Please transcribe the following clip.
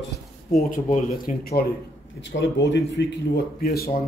Portable lithium trolley. It's got a built-in 3 kilowatt PSI.